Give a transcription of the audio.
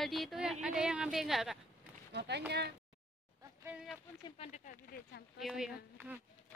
Aldi itu yang ada yang ambil nggak, Kak? Makanya tasnya pun simpan dekat bilik cantik. Yo yo.